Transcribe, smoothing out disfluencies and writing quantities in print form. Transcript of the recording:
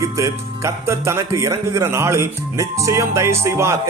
கர்த்தர் தனக்கு இறங்குகிற நாளில் நிச்சயம் தயவு செய்வார்.